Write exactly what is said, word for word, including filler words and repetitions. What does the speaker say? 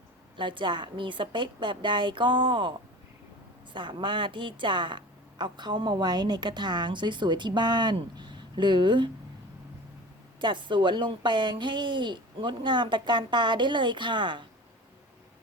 เราจะมีสเปคแบบใดก็ สามารถที่จะเอาเข้ามาไว้ในกระถางสวยๆที่บ้าน หรือ จัดสวนลงแปลงให้งดงามตระการตาได้เลยค่ะ